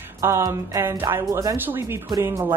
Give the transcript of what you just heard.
And I will eventually be putting